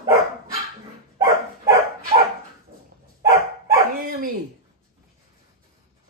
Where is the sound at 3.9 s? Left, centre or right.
Right.